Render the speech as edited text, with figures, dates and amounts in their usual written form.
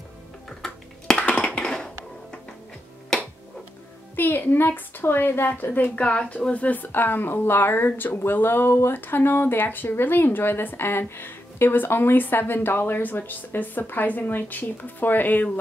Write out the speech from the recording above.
The next toy that they got was this large willow tunnel. They actually really enjoy this, and it was only $7, which is surprisingly cheap for a